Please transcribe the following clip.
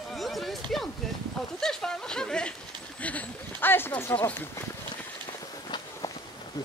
Jutro jest piąty. O, to też pan machamy. A ja się pan schował.